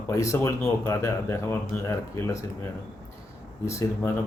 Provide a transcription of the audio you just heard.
പൈസ പോലും നോക്കാതെ അദ്ദേഹം അന്ന് ഇറക്കിയുള്ള സിനിമയാണ് ഈ സിനിമ.